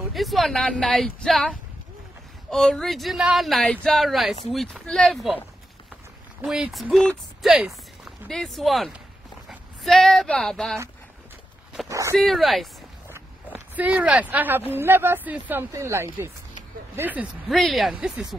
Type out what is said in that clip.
This one na Naija, original Naija rice with flavor, with good taste. This one, say Baba, see rice, see rice. I have never seen something like this. This is brilliant. This is